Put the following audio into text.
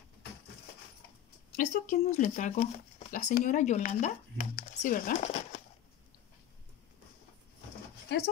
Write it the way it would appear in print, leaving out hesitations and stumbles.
¿Esto quién nos lo encargó? ¿La señora Yolanda? Sí, ¿verdad? Esto.